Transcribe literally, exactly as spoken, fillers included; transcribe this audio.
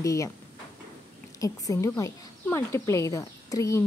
ചെയ്യാം X into Y multiply ചെയ്ത് three.